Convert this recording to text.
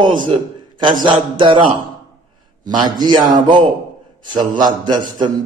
Cosa ca s'ha da dà, ma chi 'a vo' se l'ha da stentà.